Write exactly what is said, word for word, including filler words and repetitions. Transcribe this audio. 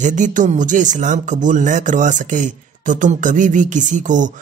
यदि तुम मुझे इस्लाम कबूल न करवा सके तो तुम कभी भी किसी को।